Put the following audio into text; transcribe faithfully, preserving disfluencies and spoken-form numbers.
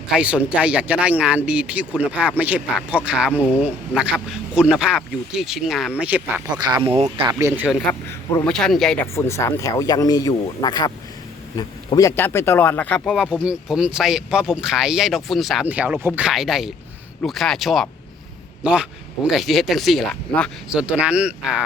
ใครสนใจอยากจะได้งานดีที่คุณภาพไม่ใช่ปากพ่อค้าโมนะครับ คุณภาพอยู่ที่ชิ้นงานไม่ใช่ปากพ่อค้าโมกราบเรียนเชิญครับโปรโมชั่นใยดักฝุ่น สาม แถวยังมีอยู่นะครับ นะผมอยากจัดไปตลอดละครับ เพราะว่าผมผมใส่เพราะผมขายใยดอกฝุ่นสามแถวแล้วผมขายได้ ลูกค้าชอบ เนาะผมก็เฮ็ดจังซี่ล่ะเนาะส่วนตัวนั้นอ่า